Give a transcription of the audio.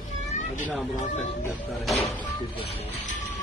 Bir dənə buranın təşkilatları bir.